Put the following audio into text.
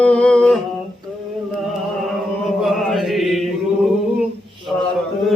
Satnam Waheguru.